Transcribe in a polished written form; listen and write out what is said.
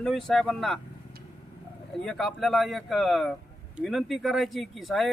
फडणवीस साहेबांना एक आपल्याला एक विनंती करायची की साहेब.